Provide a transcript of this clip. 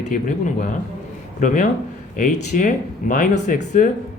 대입을 해보는 거야. 그러면 h의 마이너스 x.